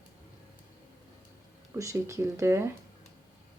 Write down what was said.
Bu şekilde.